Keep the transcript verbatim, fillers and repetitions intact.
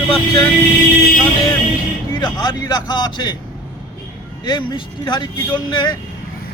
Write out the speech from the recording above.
পাচ্ছেন এখানে মিষ্টির হাড়ি রাখা আছে। এই মিষ্টির হাড়ি কি জন্যে?